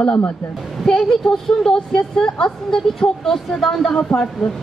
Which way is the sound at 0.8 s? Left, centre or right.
Centre.